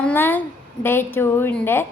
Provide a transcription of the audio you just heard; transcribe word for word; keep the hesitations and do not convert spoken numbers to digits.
അന്ന് ഡേ ടൂവിന്റെ.